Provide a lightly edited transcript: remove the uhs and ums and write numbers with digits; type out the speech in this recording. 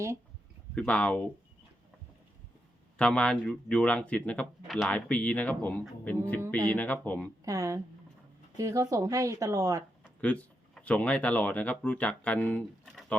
พี่บ่าว ทำงานอยู่รังสิตนะครับ หลายปีนะครับผมเป็น10 ปีนะครับผม ค่ะ คือเขาส่งให้ตลอด คือส่งให้ตลอดนะครับ รู้จักกันต